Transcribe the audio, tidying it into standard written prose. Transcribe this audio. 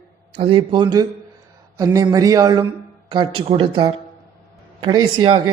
அதே போன்று அன்னை மரியாளும் காட்சி கொடுத்தார். கடைசியாக.